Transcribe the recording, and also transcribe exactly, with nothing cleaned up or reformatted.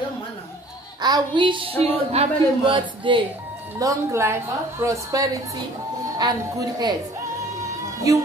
I wish you happy birthday, long life, prosperity, and good health. You.